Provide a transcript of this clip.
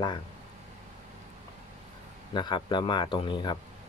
ล่าง นะครับ แล้วมาตรงนี้ครับ